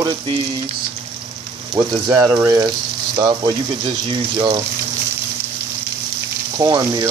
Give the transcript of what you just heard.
These with the Zatarain's stuff, or you could just use your cornmeal.